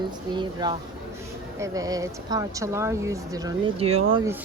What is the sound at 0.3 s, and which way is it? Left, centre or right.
Speech, centre.